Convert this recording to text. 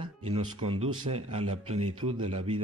Y nos conduce a la plenitud de la vida.